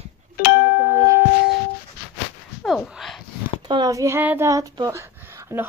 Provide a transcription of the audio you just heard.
Oh, don't know if you heard that, but I know.